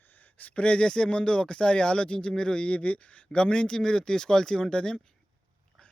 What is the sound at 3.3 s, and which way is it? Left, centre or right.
Speech, left.